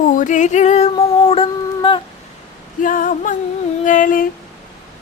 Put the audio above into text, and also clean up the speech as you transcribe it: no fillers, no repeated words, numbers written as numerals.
കൂരിരുൾ മൂടുന്ന യാമങ്ങളിൽ.